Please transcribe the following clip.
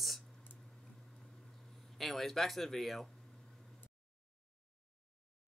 Anyways, back to the video.